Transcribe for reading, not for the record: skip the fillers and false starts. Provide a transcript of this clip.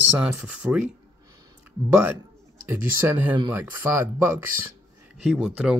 Sign for free. But if you send him like $5, he will throw